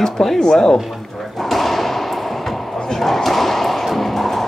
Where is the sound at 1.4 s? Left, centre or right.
Centre.